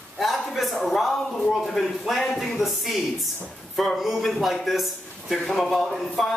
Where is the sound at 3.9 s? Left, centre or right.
Centre.